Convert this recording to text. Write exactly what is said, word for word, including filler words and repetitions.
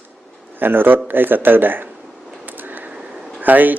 អនុរុទ្ធអីក៏ទៅដែរហើយ។